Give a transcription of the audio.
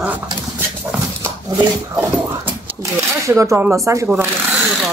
我的有20个装的，30个装的，40个装。